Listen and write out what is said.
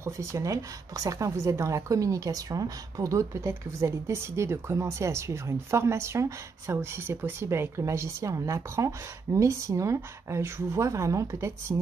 Professionnel. Pour certains, vous êtes dans la communication. Pour d'autres, peut-être que vous allez décider de commencer à suivre une formation. Ça aussi, c'est possible avec le magicien, on apprend. Mais sinon, je vous vois vraiment peut-être signer.